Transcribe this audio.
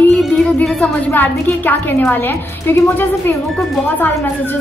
धीरे धीरे समझ में आ रही थी कि क्या कहने वाले हैं, क्योंकि मुझे ऐसे फेसबुक पर बहुत सारे मैसेजेस।